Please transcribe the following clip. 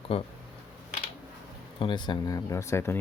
ก็ ต้องได้สั่งนะครับเดี๋ยวใส่ตัวนี้